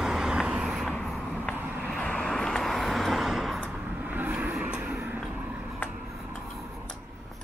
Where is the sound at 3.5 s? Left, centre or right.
Right.